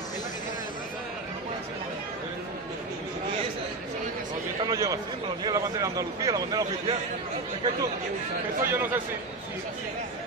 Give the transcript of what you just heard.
No, si esta no lleva símbolo, ni es la bandera de Andalucía, la bandera oficial. Es que esto yo no sé si.